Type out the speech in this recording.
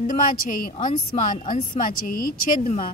છેદમાં છે એ અંશમાં, અંશમાં છે એ છેદમાં.